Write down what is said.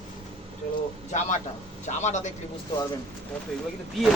এটা হলো জামাটা, জামাটা দেখলে বুঝতে পারবেন কত। এগুলো কিন্তু বিয়ের।